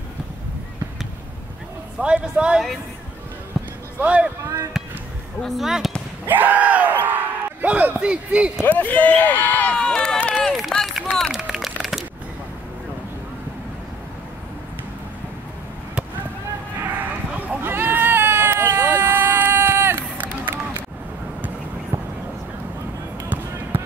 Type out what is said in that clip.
2 bis 1. 2. Ja! Komm, zieh, zieh! Yes! Nice one! Yes!